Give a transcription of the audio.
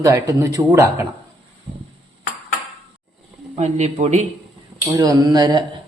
ഇതായിട്ടൊന്ന് ചൂടാക്കണം. മല്ലിപ്പൊടി ഒരു 1.5.